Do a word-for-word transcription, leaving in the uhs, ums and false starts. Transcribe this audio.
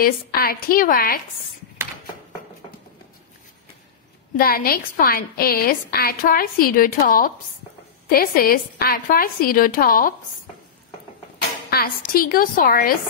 Is a T-Rex. The next one is a Triceratops. This is a Triceratops. A Stegosaurus.